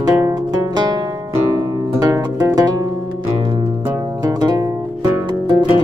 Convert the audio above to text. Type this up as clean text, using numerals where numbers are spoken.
(no speech)